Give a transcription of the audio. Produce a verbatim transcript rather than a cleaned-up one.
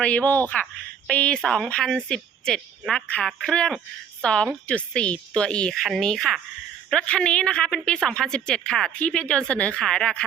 รีโวค่ะ ปี สองพันสิบเจ็ด นะคะ เครื่อง สองจุดสี่ ตัว E คันนี้ค่ะ รถคันนี้นะคะเป็นปี สองพันสิบเจ็ด ค่ะ ที่เพชรยนต์เสนอขายราคา